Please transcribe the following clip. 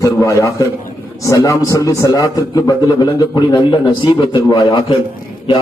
தருவாயாக. சலாம் சொல்லி சலாத்திற்கு பதில விளங்கக்கூடிய நல்ல நசீபை தருவாயாக. யா.